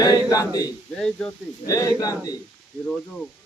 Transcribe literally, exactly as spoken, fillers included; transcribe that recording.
జై క్రాంతి, జై జ్యోతి, జై క్రాంతి. ఈరోజు.